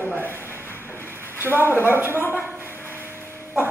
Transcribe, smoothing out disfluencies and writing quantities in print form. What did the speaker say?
Coba apa? Baru coba apa?